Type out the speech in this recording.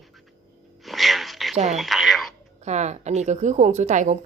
แม่น จ้ะ โค้งสุดท้ายแล้ว ค่ะ อันนี้ก็คือโค้งสุดท้ายของ